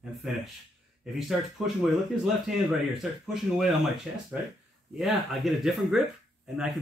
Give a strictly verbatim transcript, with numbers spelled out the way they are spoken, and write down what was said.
and finish. If he starts pushing away, look at his left hand right here, starts pushing away on my chest, right? Yeah, I get a different grip and I can